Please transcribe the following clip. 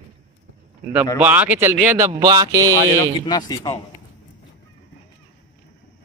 दबा के चल रही है, दबा के। कितना सीखा हूँ मैं।